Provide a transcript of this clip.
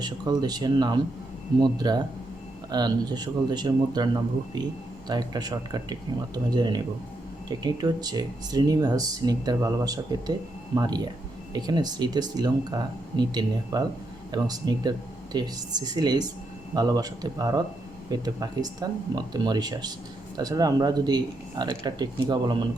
সকল দেশের নাম মুদ্রা, যে সকল দেশের মুদ্রার নাম রুপি, তা একটা শর্টকাট টেকনিকের মাধ্যমে জেনে নেব। টেকনিকটি হচ্ছে শ্রীনিবাস স্নিগ্ধার ভালোবাসা পেতে মারিয়া। এখানে শ্রীতে শ্রীলঙ্কা, নিতে নেপাল এবং স্নিগ্ধাতে সিসিলিস, ভালোবাসাতে ভারত, পেতে পাকিস্তান, মতে মরিশাস। তাছাড়া আমরা যদি আরেকটা টেকনিক অবলম্বন।